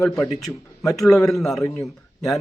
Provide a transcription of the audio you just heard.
പഠിച്ചും മറ്റുള്ളവരിൽ നിന്നറിഞ്ഞും ഞാൻ.